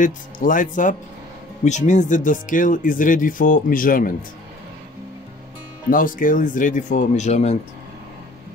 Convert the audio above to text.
It lights up, which means that the scale is ready for measurement. Now scale is ready for measurement.